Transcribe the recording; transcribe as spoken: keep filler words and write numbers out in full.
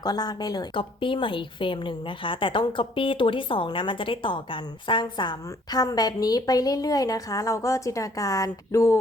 ก็ลากได้เลย Copy ใหม่อีกเฟรมหนึ่งนะคะ แต่ต้อง Copy ตัวที่ สอง นะ มันจะได้ต่อกันสร้างซ้ำทำแบบนี้ไปเรื่อยๆนะคะ เราก็จินตนาการดู